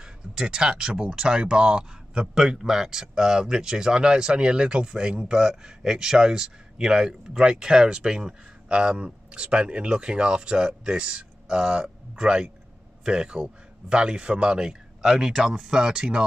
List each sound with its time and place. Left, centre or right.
0.0 s a man's voice: centre